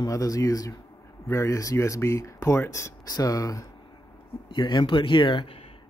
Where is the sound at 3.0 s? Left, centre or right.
Left.